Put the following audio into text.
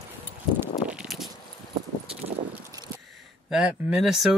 That Minnesota.